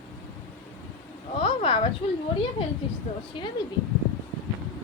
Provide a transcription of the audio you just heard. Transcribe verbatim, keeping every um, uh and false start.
ও বাবা, চুল জড়িয়ে ফেলছিস তো, ছিঁড়ে দিবি।